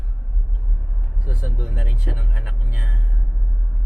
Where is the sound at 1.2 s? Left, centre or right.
Right.